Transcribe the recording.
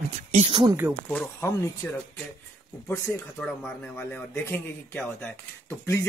इस फोन के ऊपर हम नीचे रख के ऊपर से एक हथौड़ा मारने वाले हैं और देखेंगे कि क्या होता है। तो प्लीज।